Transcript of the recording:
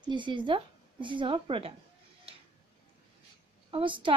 This is our product. Our